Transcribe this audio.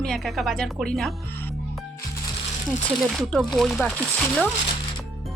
আমি একা একা বাজার করি না। ছেলের দুটো বই বাকি ছিল।